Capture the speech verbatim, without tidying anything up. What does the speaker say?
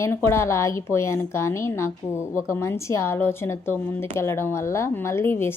నేను కూడా అలా ఆగిపోయాను. కానీ నాకు ఒక మంచి ఆలోచనతో ముందుకెళ్ళడం వల్ల మళ్ళీ.